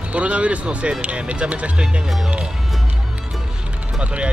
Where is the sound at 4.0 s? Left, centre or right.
Right.